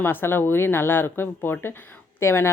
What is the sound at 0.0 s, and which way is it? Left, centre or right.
Speech, left.